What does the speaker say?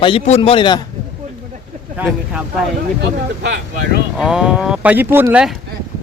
ไปญี่ปุ่นบ่นี่นะ ทางข้ามไปญี่ปุ่น อ๋อ ไปญี่ปุ่นเลย